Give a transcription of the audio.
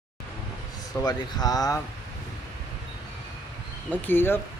สวัสดีครับ เมื่อกี้ก็